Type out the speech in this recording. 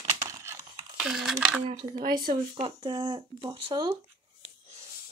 Get everything out of the way. So we've got the bottle.